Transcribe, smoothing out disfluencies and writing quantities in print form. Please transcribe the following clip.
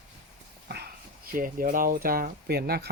โอเค เดี๋ยวเราจะเปลี่ยนหน้า